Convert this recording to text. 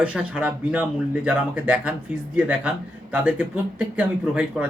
পয়সা ছাড়া বিনামূল্যে যারা আমাকে দেখান, ফিস দিয়ে দেখান, তাদেরকে প্রত্যেককে আমি প্রোভাইড করার।